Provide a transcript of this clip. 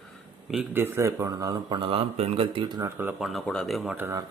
Week டேஸில் எப்போ வேணாலும் பண்ணலாம். பெண்கள் தீட்டு நாட்களில் பண்ணக்கூடாது. மற்ற நாட்கள்.